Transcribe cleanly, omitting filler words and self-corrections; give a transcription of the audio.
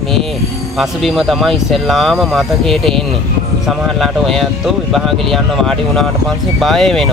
මේ පසුබිම තමයි ඉස්සෙල්ලාම මතකයට එන්නේ. සමහරලාට ඔය ඇත්තෝ විභාගෙ ලියන්න වාඩි වුණාට පස්සේ බය වෙනවා.